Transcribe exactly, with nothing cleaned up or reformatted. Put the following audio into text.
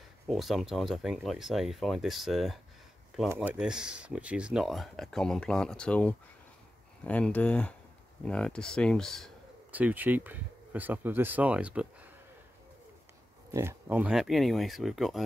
Or sometimes I think, like you say, you find this uh, plant like this, which is not a, a common plant at all, and uh, you know, it just seems too cheap for stuff of this size. But yeah, I'm happy anyway. So we've got